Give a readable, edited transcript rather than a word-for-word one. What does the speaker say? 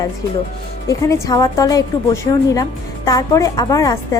ছিল। এখানে ছাওয়ার তলায় একটু বসেও নিলাম, তারপরে আবার আস্তে।